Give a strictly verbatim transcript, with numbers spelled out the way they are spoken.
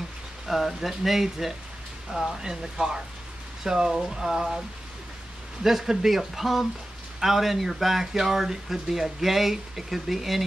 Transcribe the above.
uh, that needs it uh, in the car. So uh, this could be a pump out in your backyard. It could be a gate. It could be any.